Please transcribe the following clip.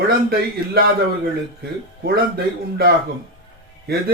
குழந்தை இல்லாதவர்களுக்கு குழந்தை உண்டாகும்.